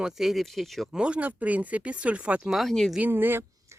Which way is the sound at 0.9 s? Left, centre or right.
Centre.